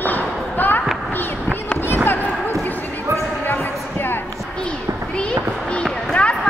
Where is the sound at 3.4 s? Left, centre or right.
Left.